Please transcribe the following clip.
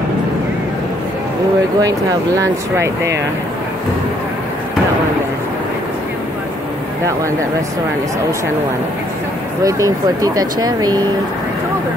We were going to have lunch right there. That one there. That one, that restaurant is Ocean One. Waiting for Tita Cherry.